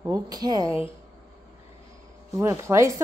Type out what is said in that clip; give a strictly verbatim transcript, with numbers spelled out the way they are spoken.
Okay. You wanna play some?